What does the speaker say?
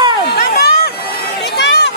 Bangun! Pick up!